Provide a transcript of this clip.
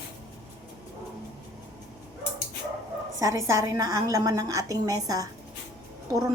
Sari-sari na ang laman ng ating mesa. Puro